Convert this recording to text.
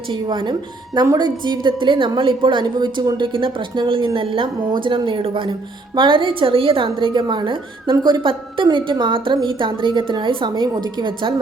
ചെയ്യുവാനും നമ്മുടെ ജീവിതത്തിലെ നമ്മൾ ഇപ്പോൾ അനുഭവിച്ചു കൊണ്ടിരിക്കുന്ന പ്രശ്നങ്ങളിൽ നിന്നെല്ലാം മോചനം നേടുവാനും വളരെ ചെറിയ താന്ത്രികമാണ്. നമുക്കൊരു 10 മിനിറ്റ് മാത്രം ഈ താന്ത്രികത്തിനായി സമയം ഒതുക്കി വെച്ചാൽ.